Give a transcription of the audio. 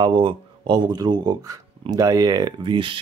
Ovog drugog, da je viši.